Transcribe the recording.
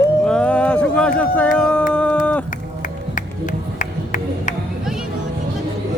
와, 수고하셨어요.